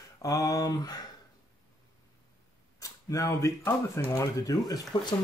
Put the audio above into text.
Now the other thing I wanted to do is put some